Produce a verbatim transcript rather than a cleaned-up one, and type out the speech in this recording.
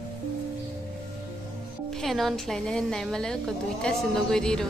Fan on khlaina hin naimale ko duita se nugui riro.